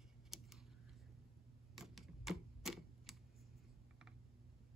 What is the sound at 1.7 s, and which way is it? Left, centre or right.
Typewriter, centre.